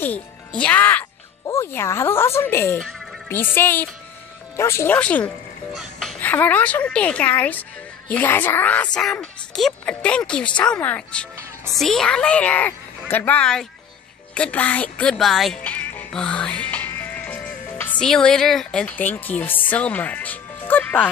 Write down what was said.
Yeah. Oh yeah, have an awesome day. Be safe. Yoshi, Yoshi. Have an awesome day, guys. You guys are awesome. Skip, thank you so much. See ya later. Goodbye. Goodbye. Goodbye. Bye. See you later, and thank you so much. Goodbye.